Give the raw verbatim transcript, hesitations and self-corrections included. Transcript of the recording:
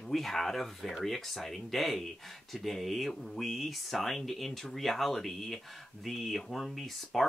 We had a very exciting day. Today we signed into reality the Hornby Spark.